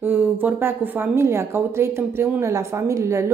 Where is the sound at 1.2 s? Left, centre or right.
Right.